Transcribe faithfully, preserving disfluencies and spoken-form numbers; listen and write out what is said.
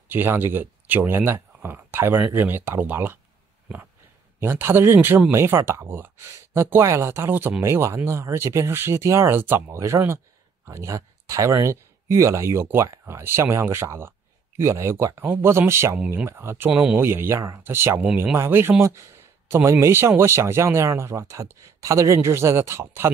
就像这个九十年代啊，台湾人认为大陆完了啊，你看他的认知没法打破，那怪了，大陆怎么没完呢？而且变成世界第二了，怎么回事呢？啊，你看台湾人越来越怪啊，像不像个傻子？越来越怪啊！我怎么想不明白啊？钟正母也一样啊，他想不明白为什么怎么没像我想象那样呢？是吧？他他的认知是在他探。